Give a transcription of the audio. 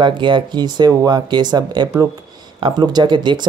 गया, कैसे हुआ, कैसा, आप लोग जाके देख।